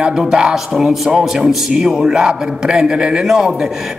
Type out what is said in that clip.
Tasto, non so se è un Si o La, per prendere le note.